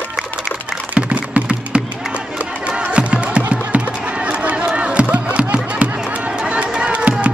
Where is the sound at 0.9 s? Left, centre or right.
Right.